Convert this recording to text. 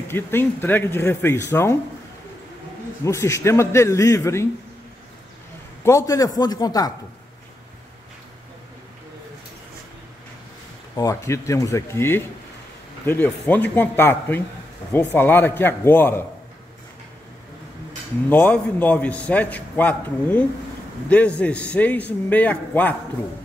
Aqui tem entrega de refeição no sistema delivery, hein? Qual o telefone de contato? Ó, aqui temos aqui telefone de contato, hein? Vou falar aqui agora. 99741 1664.